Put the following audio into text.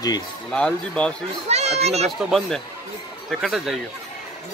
जी। लालजी बावसी अठीने रस्तो बंद है, ते कटे जाइयो?